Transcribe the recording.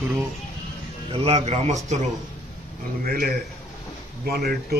ಎಲ್ಲ ಗ್ರಾಮಸ್ಥರು ನನ್ನ ಮೇಲೆ ಅಭಿಮಾನ ಇಟ್ಟು.